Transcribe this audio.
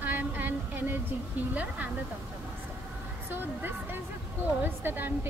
I am an energy healer and a Tantra master. So this is a course that I'm